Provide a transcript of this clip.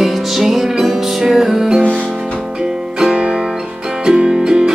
Reaching to.